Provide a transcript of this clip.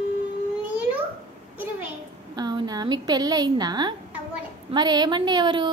నేను 20. అవునా? మీకు పెళ్ళి అయిందా? అవ్వలే. మరి ఏమండి ఎవరు?